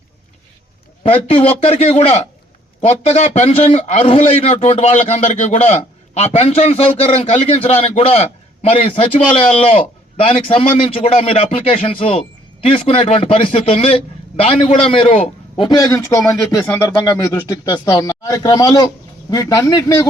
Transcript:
ప్రతి ఒక్కరికి కూడా కొత్తగా పెన్షన్ అర్హులైనటువంటి వాళ్ళకందరికీ కూడా ఆ పెన్షన్ సౌకర్యం కలిగించడానికి కూడా మరి సచివాలయాల్లో దానికి సంబంధించి కూడా మీరు అప్లికేషన్స్ తీసుకునేటువంటి పరిస్థితి ఉంది. దాన్ని కూడా మీరు ఉపయోగించుకోమని చెప్పి సందర్భంగా మీ దృష్టికి తెస్తా ఉన్న కార్యక్రమాలు వీటన్నిటినీ.